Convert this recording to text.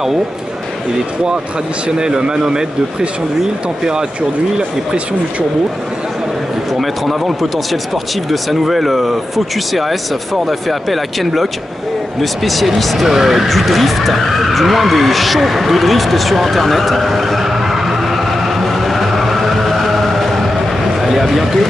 Et les trois traditionnels manomètres de pression d'huile, température d'huile et pression du turbo. Et pour mettre en avant le potentiel sportif de sa nouvelle Focus RS, Ford a fait appel à Ken Block, le spécialiste du drift, du moins des shows de drift sur Internet. Allez, à bientôt.